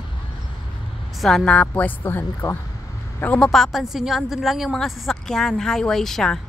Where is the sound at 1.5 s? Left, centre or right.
Left.